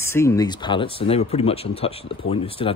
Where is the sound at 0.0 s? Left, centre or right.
Centre.